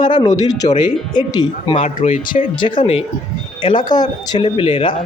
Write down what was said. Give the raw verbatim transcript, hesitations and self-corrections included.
নদীর চরে একটি মাঠ রয়েছে, যেখানে এলাকার ছেলেপেলেরা।